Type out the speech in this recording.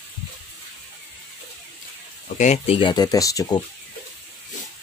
Oke, 3 tetes cukup.